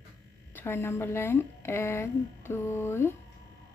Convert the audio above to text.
6 নম্বর line 1 2।